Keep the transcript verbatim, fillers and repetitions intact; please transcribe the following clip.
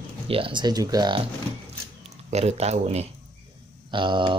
Ya, saya juga baru tahu nih uh,